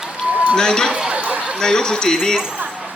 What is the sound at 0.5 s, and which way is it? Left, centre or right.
Speech, centre.